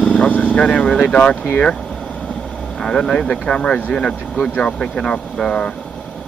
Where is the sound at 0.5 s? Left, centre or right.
Left.